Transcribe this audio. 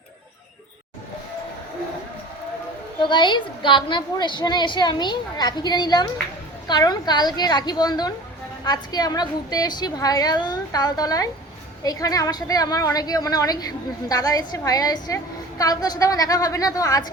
তো গাইজ, গাংনাপুর স্টেশনে এসে আমি রাখি কিনে নিলাম, কারণ কালকে রাখি বন্ধন। আজকে আমরা ঘুরতে এসেছি ভাইরাল তালতলায়। এখানে আমার সাথে আমার অনেকে, মানে অনেক দাদা এসছে, ভাইরা এসছে। কালকে তোর সাথে আমার দেখা হবে না, তো আজ।